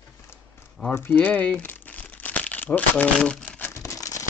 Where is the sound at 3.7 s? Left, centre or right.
Left.